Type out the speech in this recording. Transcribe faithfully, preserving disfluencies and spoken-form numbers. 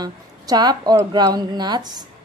Chop or ground nuts.